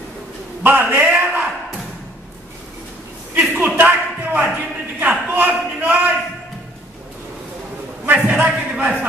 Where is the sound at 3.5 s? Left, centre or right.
Right.